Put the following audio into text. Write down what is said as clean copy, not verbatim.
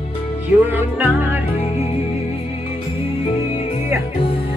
You're not here.